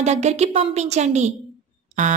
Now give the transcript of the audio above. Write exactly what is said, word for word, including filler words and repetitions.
దగ్గరికి పంపించండి.